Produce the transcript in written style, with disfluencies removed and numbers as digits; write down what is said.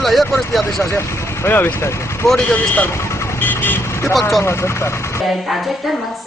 એક વર્ષથી આ દશા છે. કયો વિસ્તાર છે? બોડી વિસ્તારમાં, દીપક ચોક. ત્યારે તાજેતરમાં.